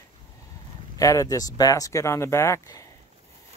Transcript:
Added this basket on the back.